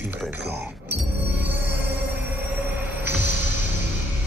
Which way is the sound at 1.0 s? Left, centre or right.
Centre.